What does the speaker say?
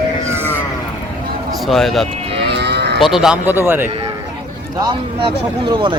ছয় দাঁত। কত দাম, কত পারে? দাম 115 বলে।